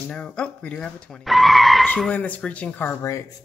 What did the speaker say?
No. Oh, we do have a 20. Cue in the screeching car brakes.